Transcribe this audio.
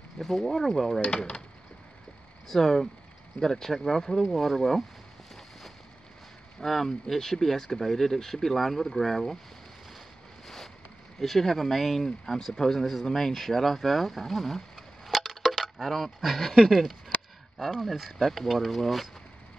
You have a water well right here. So, you got a check valve for the water well. It should be excavated. It should be lined with gravel. It should have a main, I'm supposing this is the main shutoff valve. I don't know. I don't inspect water wells.